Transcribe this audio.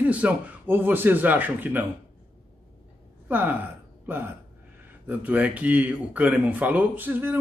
Definição. Ou vocês acham que não? Claro, claro. Tanto é que o Kahneman falou, vocês verão.